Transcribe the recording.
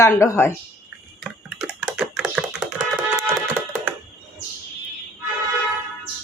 কাণ্ড হয়।